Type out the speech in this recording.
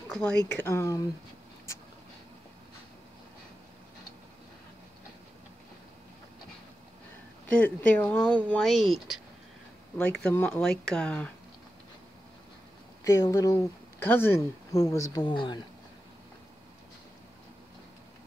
Like they're all white, like their little cousin who was born.